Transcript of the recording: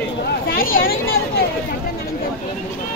சரி, எனக்கு.